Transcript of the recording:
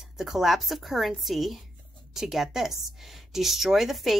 The collapse of currency to get this. Destroy the faith.